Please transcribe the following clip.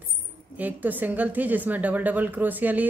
एक तो सिंगल थी जिसमें double double crochet ली।